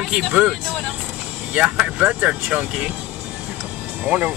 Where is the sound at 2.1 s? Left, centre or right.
Right.